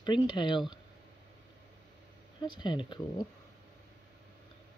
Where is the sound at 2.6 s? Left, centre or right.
Centre.